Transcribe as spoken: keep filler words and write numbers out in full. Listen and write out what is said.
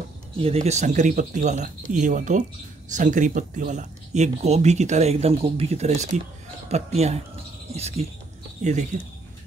ये देखिए संकरी पत्ती वाला, ये हुआ तो संकरी पत्ती वाला, ये गोभी की तरह, एकदम गोभी की तरह इसकी पत्तियां हैं इसकी। ये देखिए।